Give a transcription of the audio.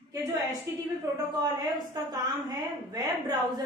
कि जो HTTP protocol है उसका काम है वेब ब्राउजर।